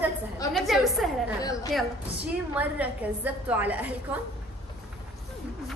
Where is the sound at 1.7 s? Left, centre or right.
Centre.